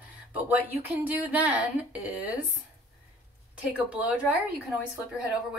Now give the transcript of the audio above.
But what you can do then is take a blow dryer. You can always flip your head over.